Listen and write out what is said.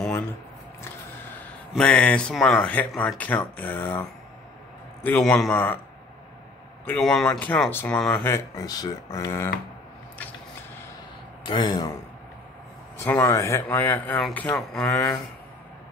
Morning. Man, somebody hacked my account, yeah. They got one of my accounts, somebody hacked and shit, man. Damn. Somebody hacked my account, man.